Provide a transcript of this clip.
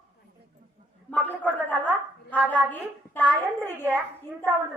ಮಕ್ಳಿಗೆ ಕೊಡ್ಬೇಕಲ್ವಾ? ಹಾಗಾಗಿ ತಾಯಂದ್ರಿಗೆ ಇಂಥ ಒಂದು.